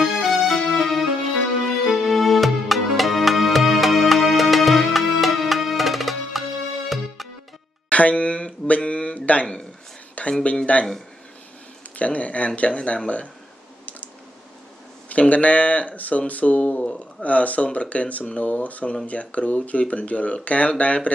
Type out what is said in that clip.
Thanh Bình Đảnh ថាញ់បិញដាញ់អញ្ចឹងអានអញ្ចឹងតាមមើលខ្ញុំកណាសូមសួរសូមប្រគេនសំណួរសូមលោកម្ចាស់គ្រូជួយពន្យល់កាលដែលព្រះ។